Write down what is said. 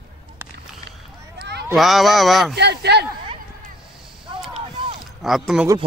वाह वाह वाह। चल चल। आज तो मुकुल।